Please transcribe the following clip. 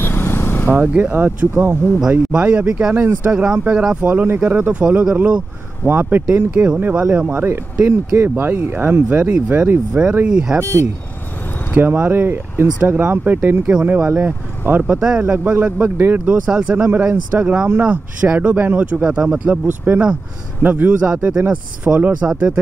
आगे आ चुका हूँ भाई। भाई अभी क्या है ना, इंस्टाग्राम पे अगर आप फॉलो नहीं कर रहे हो तो फॉलो कर लो, वहाँ पे 10K होने वाले हमारे, 10K भाई। I am very very very happy कि हमारे इंस्टाग्राम पे 10K होने वाले हैं। और पता है लगभग 1.5-2 साल से ना मेरा इंस्टाग्राम ना शेडो बैन हो चुका था, मतलब उस पर ना व्यूज़ आते थे ना फॉलोअर्स आते थे।